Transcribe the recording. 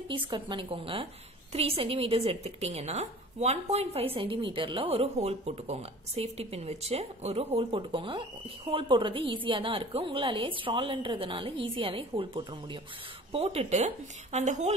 Piece cut பண்ணிக்கோங்க. 3 centimetres எடுத்துக்கிட்டீங்கன்னா 1.5 சென்டிமீட்டர்ல ஒரு ஹோல் போட்டுக்கோங்க. சேஃப்டி பின் வச்சு ஒரு ஹோல் போட்டுக்கோங்க. ஹோல் போடுறது ஈஸியாக தான் இருக்கு. உங்களாலேயே ஸ்ட்ரால்ன்றதுனால ஈஸியாகவே ஹோல் போட்டுற முடியும். போட்டுட்டு அந்த ஹோல்